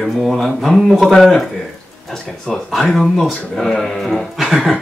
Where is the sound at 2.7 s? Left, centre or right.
Centre.